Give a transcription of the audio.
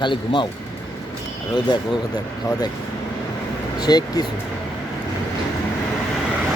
খালি ঘুমাও। আর ওই দেখ, ও দেখ, খাওয়া দেখ, সে কিছু।